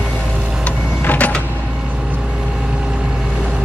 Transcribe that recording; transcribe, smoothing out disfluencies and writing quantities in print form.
(no speech)